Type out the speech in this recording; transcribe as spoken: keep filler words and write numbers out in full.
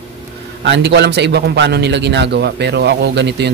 Ah, hindi ko alam sa iba kung paano nila ginagawa, pero ako ganito yung